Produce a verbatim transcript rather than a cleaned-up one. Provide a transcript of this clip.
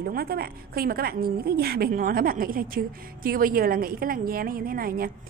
Đúng á các bạn, khi mà các bạn nhìn cái da bề ngoài các bạn nghĩ là chưa chưa bao giờ là nghĩ cái làn da nó như thế này nha.